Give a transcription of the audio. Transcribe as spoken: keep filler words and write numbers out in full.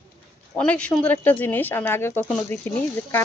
অনেক সুন্দর একটা জিনিস, আমি আগে কখনো দেখিনি যে।